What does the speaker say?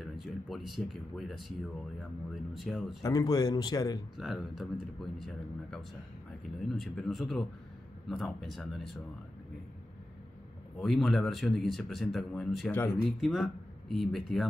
Intervención. El policía que hubiera sido, digamos, denunciado. Sí. También puede denunciar él. Claro, eventualmente le puede iniciar alguna causa a quien lo denuncie, pero nosotros no estamos pensando en eso. Oímos la versión de quien se presenta como denunciante y víctima e investigamos.